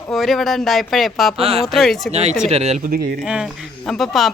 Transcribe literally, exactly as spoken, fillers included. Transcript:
ഓരിവിടെ ഉണ്ടായപ്പോഴേ പാപ്പു മൂത്രം ഒഴിച്ചു. ഞാൻ അയച്ചിട്ട് ചിലപ്പോ ഇത് കയറി. അപ്പൊ.